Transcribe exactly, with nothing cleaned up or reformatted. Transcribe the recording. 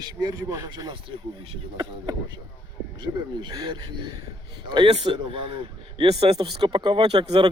Śmierdzi, bo zawsze na strychu wisi, to na samego łosia. Grzybem nie śmierdzi, A jest- Jest sens to wszystko pakować, jak za rok.